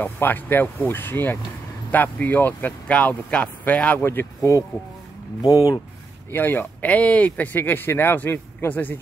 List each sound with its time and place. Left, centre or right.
0.0 s speech: left
4.0 s speech: left
5.4 s speech: left
6.3 s speech: left